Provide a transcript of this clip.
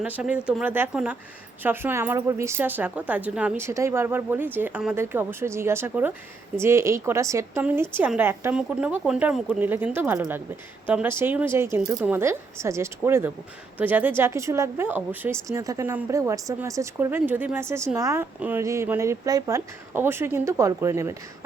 সামনে তো তোমরা দেখো না, সবসময় আমার ওপর বিশ্বাস রাখো, তার জন্য আমি সেটাই বারবার বলি যে আমাদেরকে অবশ্যই জিজ্ঞাসা করো যে এই কটা সেট তো আমি নিচ্ছি, আমরা একটা মুকুট নেবো, কোনটার মুকুট নিলে কিন্তু ভালো লাগবে। তো আমরা সেই অনুযায়ী কিন্তু তোমাদের সাজেস্ট করে দেবো। তো যাদের যা কিছু লাগবে অবশ্যই স্ক্রিনে থাকা নাম্বারে হোয়াটসঅ্যাপ মেসেজ করবেন। যদি মেসেজ না মানে রিপ্লাই পান, অবশ্যই কিন্তু কল করে নেবেন।